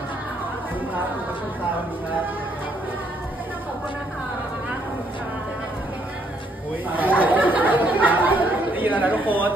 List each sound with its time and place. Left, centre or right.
6.9 s speech: right